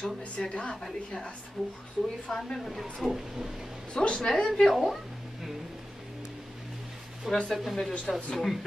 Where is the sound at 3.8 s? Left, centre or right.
Left.